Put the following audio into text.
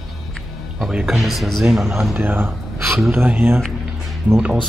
Aber ihr könnt es ja sehen anhand der Schilder hier. Notausgang.